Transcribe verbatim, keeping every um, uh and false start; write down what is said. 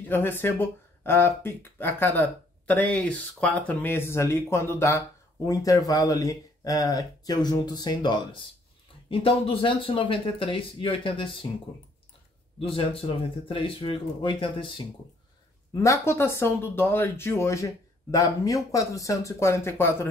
Eu recebo a, a cada três, quatro meses ali, quando dá o intervalo ali uh, que eu junto cem dólares. Então, duzentos e noventa e três vírgula oitenta e cinco. duzentos e noventa e três vírgula oitenta e cinco. Na cotação do dólar de hoje, dá mil quatrocentos e quarenta e quatro.